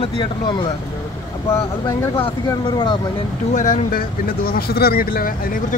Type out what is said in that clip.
തിയേറ്ററിൽ വന്നത്. അപ്പോൾ അത് ഭയങ്കര ക്ലാസിക് ആയിട്ടുള്ളൊരു പടമായിരുന്നു. അതിന് 2 വരാനുണ്ട്. പിന്നെ ധ്രുവനക്ഷത്രം ഇറങ്ങിയിട്ടില്ല, അതിനെക്കുറിച്ച്.